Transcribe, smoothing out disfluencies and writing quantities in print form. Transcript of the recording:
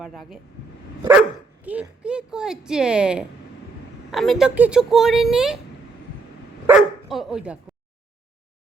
আগে কি কি করেছে? আমি তো কিছু করিনি। ওই দেখো।